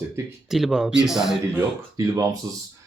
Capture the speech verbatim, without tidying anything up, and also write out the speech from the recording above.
Dil bağımsız. Bir tane dil yok. Dil bağımsız.